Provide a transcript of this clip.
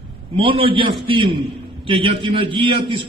Μόνο για αυτήν και για την Αγία της.